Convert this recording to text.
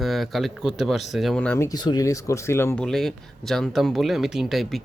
Collect করতে পারছে। যেমন আমি কিছু রিলিজ করছিলাম বলে, জানতাম বলে আমি 3টা এপিক।